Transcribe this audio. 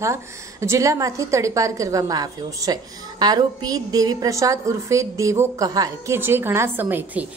જિલ્લામાંથી તડીપાર કરવામાં આવ્યો છે. આરોપી દેવીપ્રસાદ ઉર્ફે દેવો કહાર, કે જે ઘણા સમયથી